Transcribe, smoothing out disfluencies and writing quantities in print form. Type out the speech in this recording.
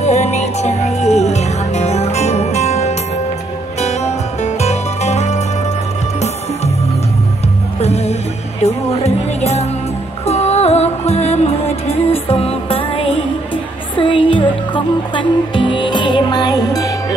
ในใจ ยามเหงา เปิดดูหรือยังข้อความมือถือส่งไป เสื้อยืดของขวัญปีใหม่